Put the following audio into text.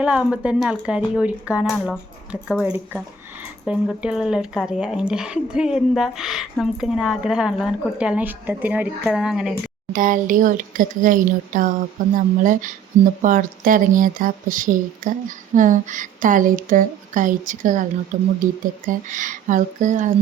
കുട്ടികളാകുമ്പോൾ തന്നെ ആൾക്കാർ ഈ ഒരുക്കാനാണല്ലോ ഇതൊക്കെ മേടിക്കുക. പെൺകുട്ടികളുള്ളവർക്ക് അറിയാം അതിന്റെ ഇത് എന്താ, നമുക്കിങ്ങനെ ആഗ്രഹമാണല്ലോ അങ്ങനെ കുട്ടികളെ ഇഷ്ടത്തിന് ഒരുക്കണം അങ്ങനെയൊക്കെ. രണ്ടാളുടെയും ഒരുക്കൊക്കെ കഴിഞ്ഞു കേട്ടോ. അപ്പം നമ്മൾ ഒന്ന് പുറത്തിറങ്ങിയതാണ്. അപ്പം ഷെയ്ക്ക് തലയത്തെ കഴിച്ചൊക്കെ കളഞ്ഞു കേട്ടോ, മുടിയിട്ടൊക്കെ ആൾക്ക്.